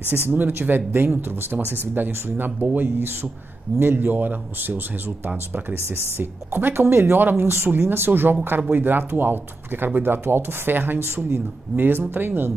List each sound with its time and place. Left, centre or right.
0.1 s speech: right
6.1 s speech: right